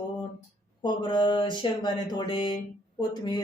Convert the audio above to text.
खोबरं, शेंगदाणे थोडे, कोथिंबीर.